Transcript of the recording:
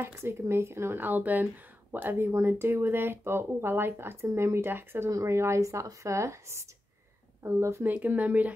So you can make it into an album, whatever you want to do with it. But oh, I like that it's a Memorydex. I didn't realise that at first. I love making Memorydex.